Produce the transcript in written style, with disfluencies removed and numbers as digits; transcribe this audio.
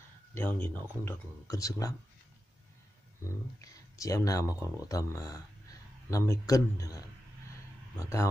Đeo nhìn nó không được cân xứng lắm. Chị em nào mà khoảng độ tầm 50 cân chẳng hạn, mà cao.